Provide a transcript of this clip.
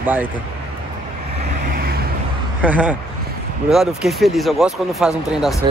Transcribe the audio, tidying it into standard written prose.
Baita. Gurizada, eu fiquei feliz. Eu gosto quando faz um trem dar certo.